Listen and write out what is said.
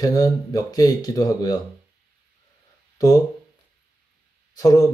몇 개 있기도 하고요. 또 서로